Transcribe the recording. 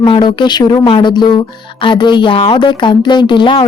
ಮಾಡೋಕೆ ಶುರು ಮಾಡಿದ್ಲು. ಆದ್ರೆ ಯಾವುದೇ ಕಂಪ್ಲೇಂಟ್ ಇಲ್ಲ.